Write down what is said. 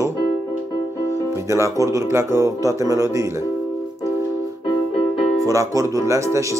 Nu? Păi din acorduri pleacă toate melodiile. Fără acordurile astea și